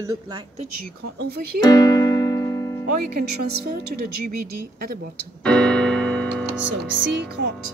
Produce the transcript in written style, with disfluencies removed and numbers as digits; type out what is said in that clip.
Look like the G chord over here. Or you can transfer to the GBD at the bottom. So C chord.